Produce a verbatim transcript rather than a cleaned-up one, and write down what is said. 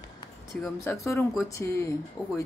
지금 싹소름 꽃이 오고.